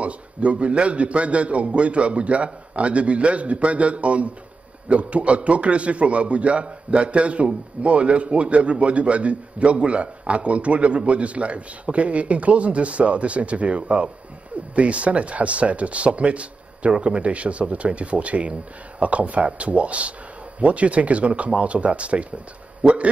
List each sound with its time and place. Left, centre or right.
0.0 s a man's voice: right